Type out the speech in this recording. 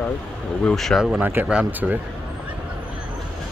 Or will show when I get round to it.